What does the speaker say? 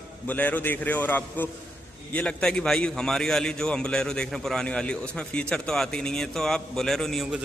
Bolero देख रहे हो और आपको ये लगता है कि भाई हमारी वाली जो हम बोलेरो देख रहे हैं पुरानी वाली, उसमें फीचर तो आती नहीं है, तो आप बोलेरो नियो को।